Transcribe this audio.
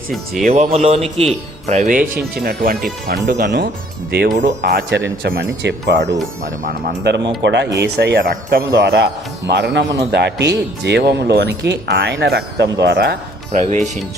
జీవములోనికి ప్రవేశించినటువంటి పండుగను దేవుడు ఆచరించమని చెప్పాడు. మరి మనమందరము కూడా యేసయ్య రక్తం ద్వారా మరణమును దాటి జీవములోనికి ఆయన రక్తం ద్వారా ప్రవేశించు.